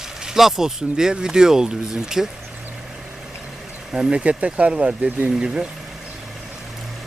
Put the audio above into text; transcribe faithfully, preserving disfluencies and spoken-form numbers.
Laf olsun diye video oldu bizimki. Memlekette kar var dediğim gibi.